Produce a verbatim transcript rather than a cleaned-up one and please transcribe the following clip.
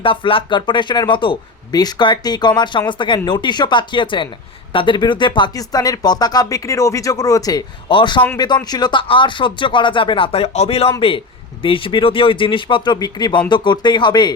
The flag কর্পোরেশনের মতো বেশ কয়েকটি ই কমার্স সংস্থাকে নোটিশও পাঠিয়েছেন। তাদের বিরুদ্ধে পাকিস্তানের পতাকা বিক্রির অভিযোগ রয়েছে। অসংবেদনশীলতা আর সহ্য করা যাবে না, তাই অবিলম্বে দেশবিরোধী ওই জিনিসপত্র বিক্রি বন্ধ করতেই হবে।